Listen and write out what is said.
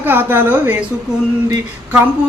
ఖాతాలో వేసుకుంది. కంపు.